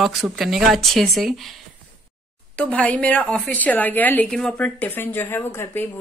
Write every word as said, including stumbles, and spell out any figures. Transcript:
Shoot करने का अच्छे से। तो भाई मेरा ऑफिस चला गया, लेकिन वो अपना टिफिन जो है वो घर पे ही भूल।